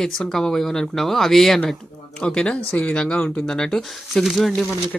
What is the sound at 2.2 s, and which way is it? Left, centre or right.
Speech, left.